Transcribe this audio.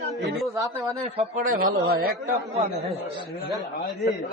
যাতে মানে সব কটাই ভালো ভাই, একটা পোয়া নেই।